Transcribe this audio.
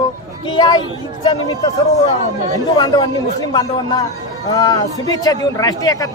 की या ईदच्या निमित्त सर्व हिंदू बांधवांनी मुस्लिम बांधवांना शुभेच्छा देऊन राष्ट्रीय एकात्मता.